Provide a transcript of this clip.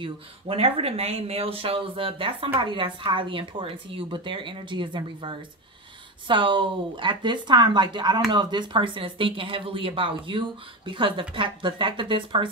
You. Whenever the main male shows up, that's somebody that's highly important to you, but their energy is in reverse. So at this time, like, I don't know if this person is thinking heavily about you, because the fact that this person